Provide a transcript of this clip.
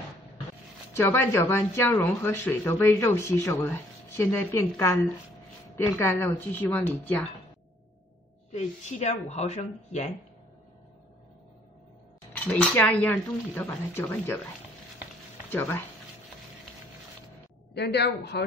搅拌搅拌，姜蓉和水都被肉吸收了，现在变干了，变干了，我继续往里加，这7.5毫升盐。每加一样东西都把它搅拌搅拌，搅拌。2.5毫。